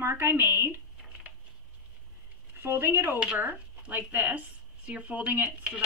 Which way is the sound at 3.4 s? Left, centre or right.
Right.